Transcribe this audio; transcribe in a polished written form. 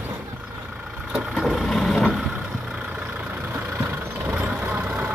(no speech)